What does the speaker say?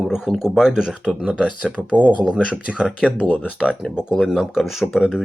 Рахунку байдуже, хто надасть це ППО. Головне, щоб цих ракет було достатньо, бо коли нам кажуть, що передають.